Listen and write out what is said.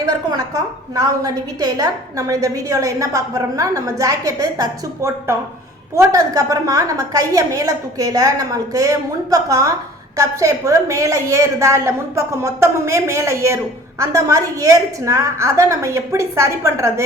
அனைவருக்கும் வணக்கம். நான் உங்கள் நிவி டெய்லர். நம்ம இந்த வீடியோவில் என்ன பார்க்க போகிறோம்னா, நம்ம ஜாக்கெட்டு தச்சு போட்டோம். போட்டதுக்கப்புறமா நம்ம கையை மேலே தூக்கையில் நம்மளுக்கு முன்பக்கம் கப் ஷேப்பு மேலே ஏறுதா இல்லை முன்பக்கம் மொத்தமுமே மேலே ஏறும். அந்த மாதிரி ஏறுச்சுன்னா அதை நம்ம எப்படி சரி பண்ணுறது?